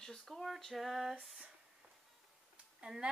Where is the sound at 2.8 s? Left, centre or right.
Centre.